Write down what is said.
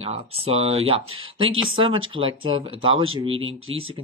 Up. So yeah, thank you so much, collective. That was your reading. Please you can